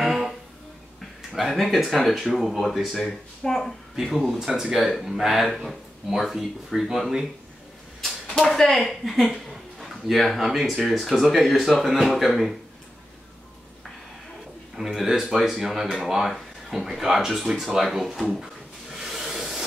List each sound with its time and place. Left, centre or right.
0.0 s music: centre
1.3 s speech: centre
3.0 s speech: centre
8.0 s speech: centre
14.8 s speech: centre
18.3 s a sound: centre